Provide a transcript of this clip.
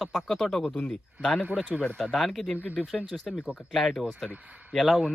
పక్క తోట ఒకటి ఉంది, దాన్ని కూడా చూపెడతా. దానికి దీనికి డిఫరెన్స్ చూస్తే మీకు ఒక క్లారిటీ వస్తుంది ఎలా ఉంది.